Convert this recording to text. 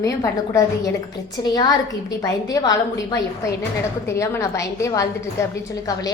பண்ணக்கூடாது, எனக்கு பிரச்சனையாக இருக்குது, இப்படி பயந்தே வாழ முடியுமா, எப்போ என்ன நடக்கும் தெரியாமல் நான் பயந்தே வாழ்ந்துட்டு இருக்கேன் அப்படின்னு சொல்லி கவலையாக.